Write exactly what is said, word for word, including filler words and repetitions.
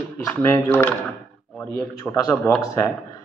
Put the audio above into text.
इसमें जो और ये एक छोटा सा बॉक्स है।